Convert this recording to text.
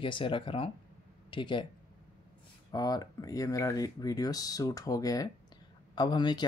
से रख रहा हूँ, ठीक है। और ये मेरा वीडियो शूट हो गया है। अब हमें क्या